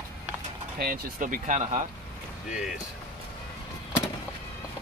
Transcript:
Pan should still be kind of hot. Yes.